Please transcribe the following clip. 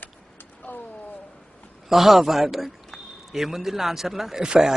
ఆహా, పాట. ఏముంది ఆన్సర్లా?